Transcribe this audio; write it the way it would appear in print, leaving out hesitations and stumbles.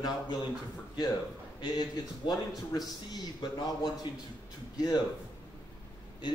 Not willing to forgive. It's wanting to receive but not wanting to give. It